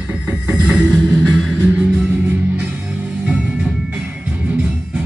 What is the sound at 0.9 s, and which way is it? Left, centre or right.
Music, centre.